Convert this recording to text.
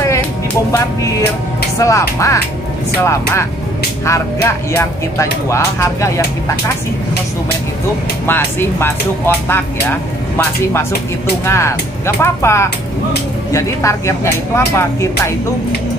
Dibombardir selama harga yang kita jual, harga yang kita kasih ke konsumen itu masih masuk otak ya, masih masuk hitungan, nggak apa-apa. Jadi targetnya itu apa? Kita itu